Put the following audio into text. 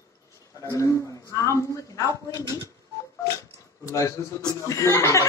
हाँ, मुंह में खिलाओ, कोई नहीं। तो लाइसेंस तो तुमने अपने।